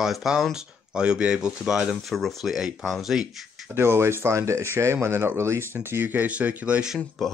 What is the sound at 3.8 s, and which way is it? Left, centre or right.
Speech, right.